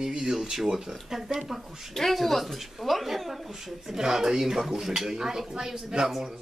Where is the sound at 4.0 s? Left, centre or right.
Centre.